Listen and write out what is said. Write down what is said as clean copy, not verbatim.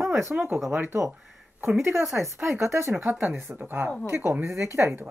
までその子が割と、これ見てください、スパイク新しいの買ったんですとか、結構見せてきたりとか。